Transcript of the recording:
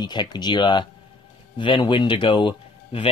Kekujira, then Wendigo,